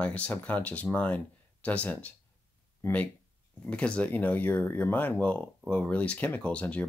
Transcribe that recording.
My subconscious mind doesn't make, because you know, your mind will release chemicals into your